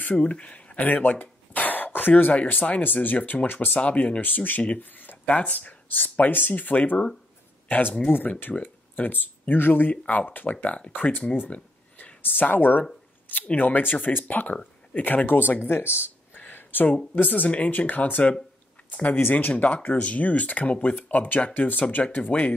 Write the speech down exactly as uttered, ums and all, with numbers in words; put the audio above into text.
Food and it like clears out your sinuses, you have too much wasabi in your sushi, that's spicy flavor, it has movement to it. And it's usually out like that. It creates movement. Sour, you know, makes your face pucker. It kind of goes like this. So this is an ancient concept that these ancient doctors used to come up with objective, subjective ways.